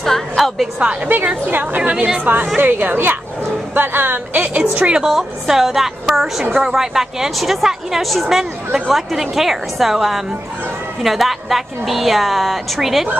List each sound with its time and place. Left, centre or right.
0.0 s music: centre
1.1 s a woman's voice: right
1.8 s a woman's voice: right
2.5 s a woman's voice: right
5.0 s a woman's voice: centre